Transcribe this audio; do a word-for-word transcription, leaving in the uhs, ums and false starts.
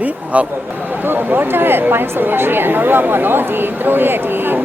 ဟုတ် သူသဘောကျတဲ့အပိုင်းဆိုလို့ရှိရင်အတော်တို့ကပေါ့နော်ဒီသူတို့ရဲ့ဒီ